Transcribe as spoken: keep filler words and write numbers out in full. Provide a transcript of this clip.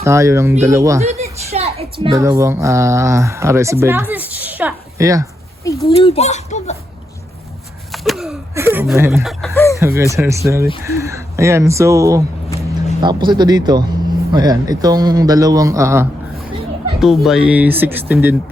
Tayo ng dalawa. Glued it shut. Its mouth. Dalawang ah raised bed. Its mouth is shut. Yeah. We glued it. Oh man. You guys are sorry. Ayan, so tapos ito dito. Ayan, itong dalawang ah two by sixteen din.